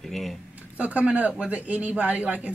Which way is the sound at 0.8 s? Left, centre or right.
Right.